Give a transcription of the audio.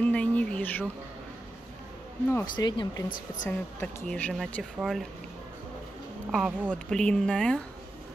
Не вижу. Ну, а в среднем, в принципе, цены такие же на Тефаль. А вот блинная.